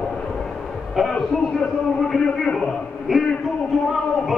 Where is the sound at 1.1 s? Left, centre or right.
Centre.